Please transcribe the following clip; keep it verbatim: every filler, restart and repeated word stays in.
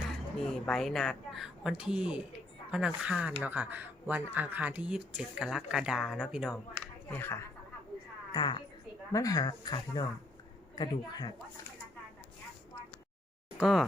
นี่ใบนัดวันที่วันอังคารเนาะค่ะ วันอังคารที่ ยี่สิบเจ็ด กรกฎาเนาะพี่น้องเนี่ยค่ะ กะมันหักค่ะพี่น้อง กระดูกหัก ก็